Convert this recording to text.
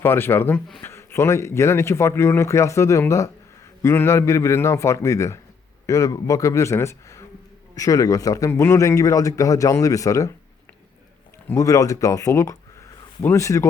Sipariş verdim. Sonra gelen iki farklı ürünü kıyasladığımda ürünler birbirinden farklıydı. Şöyle bakabilirseniz şöyle gösterdim. Bunun rengi birazcık daha canlı bir sarı. Bu birazcık daha soluk. Bunun silikon